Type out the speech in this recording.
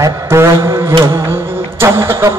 ទួញយំចំទឹក។